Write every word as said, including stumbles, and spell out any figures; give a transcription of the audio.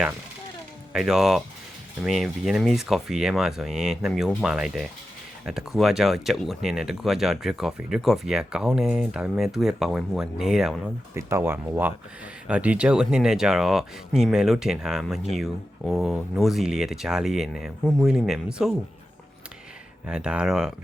ရမယ်အဲ့တော့အမင်း Vietnamese coffee ထဲမှာဆိုရင်နှစ်မျိုးမှာလိုက်တယ်အဲတစ်ခုကကျတော့ကြက်ဥအနှစ်နဲ့တစ်ခုကကျတော့ drip coffee။ Drip coffee ကကောင်းတယ်ဒါပေမဲ့သူ့ရဲ့ပါဝင်မှုကနည်းတာပေါ့နော်တိတ်တော့မဝအဲဒီကြက်ဥအနှစ်နဲ့ကျတော့ညှီမယ်လို့ထင်ထားမညှီဘူးဟိုနိုးစီလေးရဲ့သကြားလေးရဲ့နဲ့မှုမွေးလေးနဲ့မစိုးဘူးအဲဒါကတော့။